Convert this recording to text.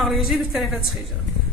Ağlayacaq, bir tərəfə çıxacaq.